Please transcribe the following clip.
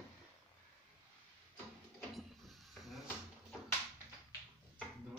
Раз. Два.